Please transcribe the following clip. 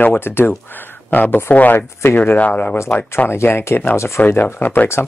Know what to do. Before I figured it out, I was like trying to yank it, and I was afraid that I was going to break something.